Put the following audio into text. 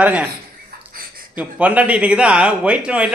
பாருங்க, என் பொண்டாட்டி இன்னைக்கு தான் white and white.